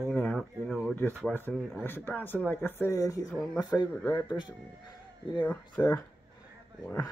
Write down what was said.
Hanging out, you know, just watching Action Bronson. Like I said, he's one of my favorite rappers, you know, so.